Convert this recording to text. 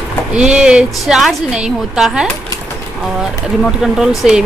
ये चार्ज नहीं होता है और रिमोट कंट्रोल से।